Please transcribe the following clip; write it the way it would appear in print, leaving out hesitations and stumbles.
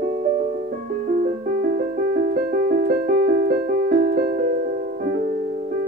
(no speech)